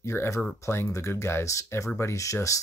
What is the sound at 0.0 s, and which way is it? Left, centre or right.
Speech, left.